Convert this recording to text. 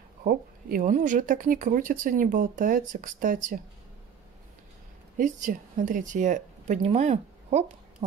Хоп, и он уже так не крутится, не болтается, кстати. Видите, смотрите, я поднимаю, хоп,